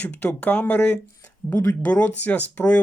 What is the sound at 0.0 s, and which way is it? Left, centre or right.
Speech, centre.